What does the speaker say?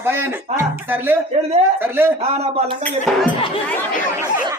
భయాన్ని. సర్లే. ఏంది? సర్లే. నా బలంగా.